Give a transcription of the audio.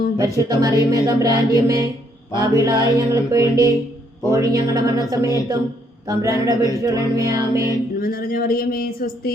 പരിശുദ്ധ മറിയമേ തമ്പുരാന്റെ അമ്മേ, പാപികളായ ഞങ്ങൾക്ക് വേണ്ടി ഇപ്പോഴും ഞങ്ങളുടെ മരണസമയത്തും തമ്പുരാനോട് അപേക്ഷിച്ചുകൊള്ളണമേ. ആമേൻ. നന്മ നിറഞ്ഞ മറിയമേ സ്വസ്തി.